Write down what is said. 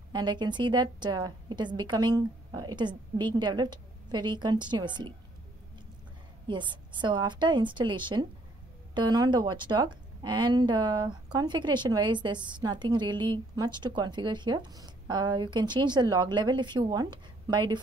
And I can see that it is being developed very continuously. Yes, so after installation, turn on the watchdog, and configuration wise, there's nothing really much to configure here. You can change the log level if you want. By default,